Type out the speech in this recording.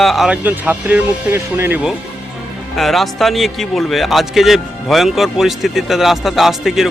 আরেকজন ছাত্রীর মুখ থেকে শুনে নিব, রাস্তা নিয়ে কি বলবে? আজকে যে ভয়ঙ্কর পরিস্থিতিতে রাস্তাতে আসতে।